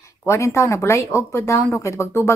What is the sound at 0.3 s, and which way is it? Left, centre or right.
Speech, left.